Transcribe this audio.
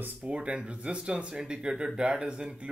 Support and resistance indicator that is included.